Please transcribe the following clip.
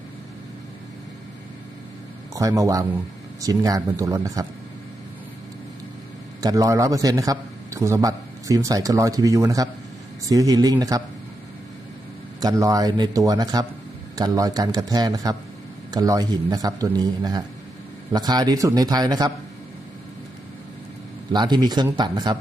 ค่อยมาวางชิ้นงานบนตัวรถนะครับ กันรอย100%นะครับ คุณสมบัติฟิล์มใสกันรอย TPU นะครับ self healing นะครับ กันรอยในตัวนะครับ กันรอยการกระแทกนะครับ กันรอยหินนะครับตัวนี้นะฮะ ราคาดีที่สุดในไทยนะครับ ร้านที่มีเครื่องตัดนะครับ